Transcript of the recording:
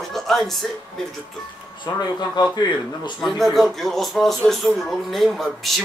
Aynısı mevcuttur. Sonra Gökhan kalkıyor yerinden, Osman gidiyor. Yerinden kalkıyor. Osman Asubay soruyor. Oğlum neyin var? Bir şey.